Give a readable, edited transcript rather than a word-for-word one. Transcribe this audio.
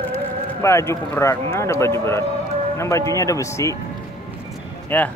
Baju berat, mana ada baju berat? Nah, bajunya ada besi. Ya.